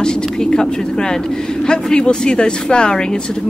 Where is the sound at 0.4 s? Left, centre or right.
Centre.